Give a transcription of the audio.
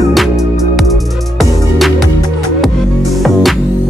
(no speech)